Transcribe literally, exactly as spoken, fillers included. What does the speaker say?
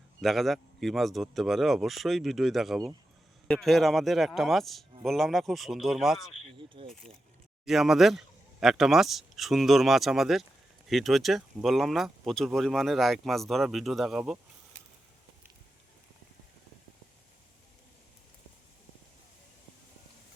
দেখা যাক কি মাছ ধরতে পারে, অবশ্যই ভিডিও দেখাবো। ফের আমাদের একটা মাছ, বললাম না খুব সুন্দর মাছ, যে আমাদের একটা মাছ, সুন্দর মাছ আমাদের হিট হয়েছে, বললাম না প্রচুর পরিমাণে রায়ক মাছ ধরা ভিডিও দেখাবো।